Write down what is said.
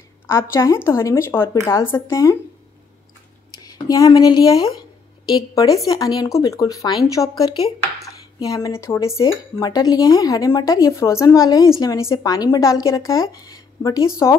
आप चाहें तो हरी मिर्च और भी डाल सकते हैं। यहाँ मैंने लिया है एक बड़े से अनियन को बिल्कुल फाइन चॉप करके। यहाँ मैंने थोड़े से मटर लिए हैं, हरे मटर, ये फ्रोज़न वाले हैं इसलिए मैंने इसे पानी में डाल के रखा है, बट ये सॉफ्ट।